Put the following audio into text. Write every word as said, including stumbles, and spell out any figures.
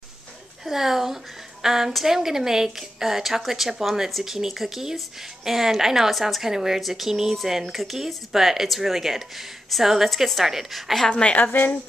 Hello. Um, today I'm going to make uh, chocolate chip walnut zucchini cookies, and I know it sounds kind of weird, zucchinis and cookies, but it's really good. So let's get started. I have my oven.